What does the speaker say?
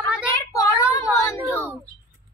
আমাদের পরম বন্ধু।